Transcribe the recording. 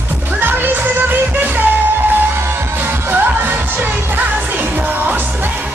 Готови ли сте да викате? Че тази нощ.